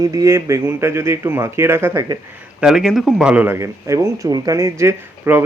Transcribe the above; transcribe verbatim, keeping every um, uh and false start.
দিয়ে বেগুনটা যদি একটু মাখিয়ে রাখা থাকে তাহলে কিন্তু খুব ভালো লাগে এবং চুলকানির যে প্রবলেম।